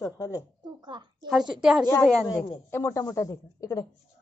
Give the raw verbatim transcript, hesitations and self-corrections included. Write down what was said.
तू खा. हर्षू, ते हर्षू भैया दे. ए, मोठा मोठा दे इकडे.